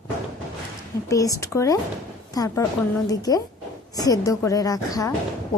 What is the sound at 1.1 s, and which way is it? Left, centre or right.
A woman's voice, centre.